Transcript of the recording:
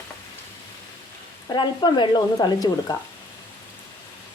ഒരല്പം വെള്ളം ഒന്ന് തളിച്ചു കൊടുക്കാം.